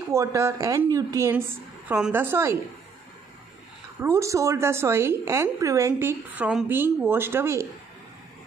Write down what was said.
Water and nutrients from the soil. Roots hold the soil and prevent it from being washed away.